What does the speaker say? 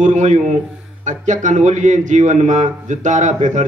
होयुं, क्या कन होल येन जीवन मा, जो दारा पैथर।